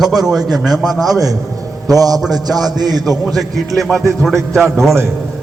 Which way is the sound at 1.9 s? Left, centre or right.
Right.